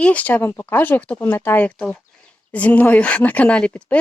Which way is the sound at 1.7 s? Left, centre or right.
Centre.